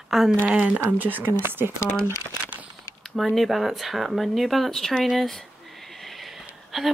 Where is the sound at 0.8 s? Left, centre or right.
Right.